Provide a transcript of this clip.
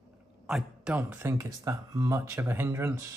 I don't think it's that much of a hindrance.